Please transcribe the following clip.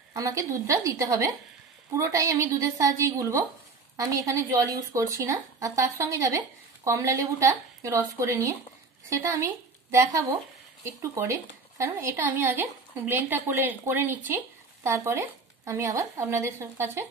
আমাকে দুধটা দিতে হবে। পুরোটাই আমি দুধের সাহায্যেই গুলবো, আমি এখানে জল ইউজ করছি না। আর তার সঙ্গে যাবে কমলা লেবুটা রস করে নিয়ে, সেটা আমি দেখাবো একটু পরে, কারণ এটা আমি আগে ব্লেন্ডটা করে নিচ্ছি, তারপরে আমি আবার আপনাদের কাছে।